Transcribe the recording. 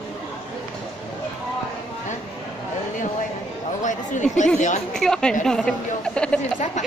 Quay tới xíu thì quay rồi. Sim sát mặt.